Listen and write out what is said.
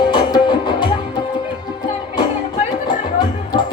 ನಾನು ಬೇಗ ನನ್ನ ಪವಿತ್ರ ನೋಡ್ಬೇಕು.